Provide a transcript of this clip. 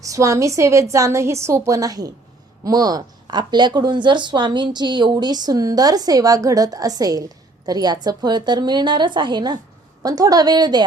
स्वामी सेवेत जाणंही सोपं नाही. मग आपल्याकडून जर स्वामींची एवढी सुंदर सेवा घडत असेल तर याचं फळ तर मिळणारच आहे ना. पण थोडा वेळ द्या.